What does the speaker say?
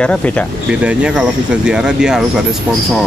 Beda. Bedanya kalau visa ziarah dia harus ada sponsor.